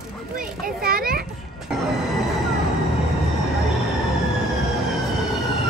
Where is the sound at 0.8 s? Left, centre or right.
Right.